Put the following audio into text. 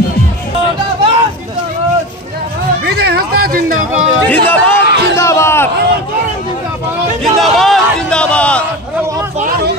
विजय हंसदा जिंदाबाद जिंदाबाद जिंदाबाद जिंदाबाद जिंदाबाद।